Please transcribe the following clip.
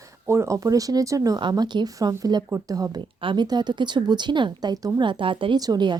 ওর অপারেশনের জন্য আমাকে form fill up করতে হবে। আমি তো এত কিছু বুঝি না, তাই তোমরা তাড়াতাড়ি চলে।